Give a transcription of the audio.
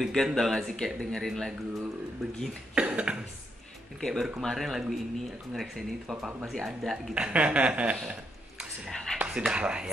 Deg-degan tau gak sih kayak dengerin lagu begini, guys. Kan kayak baru kemarin lagu ini aku ngereaksiin itu papa aku masih ada gitu. Sudahlah. Sudahlah ya.